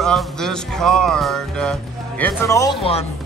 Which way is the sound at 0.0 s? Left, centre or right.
Centre.